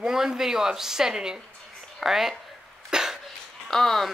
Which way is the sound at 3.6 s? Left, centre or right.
Centre.